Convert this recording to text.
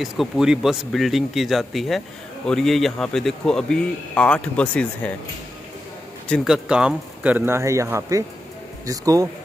इसको पूरी बस बिल्डिंग की जाती है। और ये यहाँ पे देखो अभी 8 बसेस हैं जिनका काम करना है यहाँ पे, जिसको।